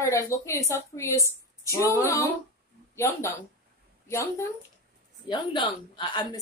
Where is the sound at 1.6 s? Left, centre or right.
Centre.